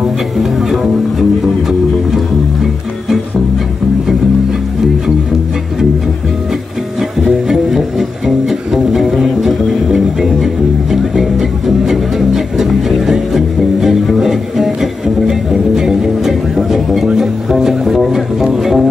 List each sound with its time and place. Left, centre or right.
0.4 s speech: centre
7.0 s music: centre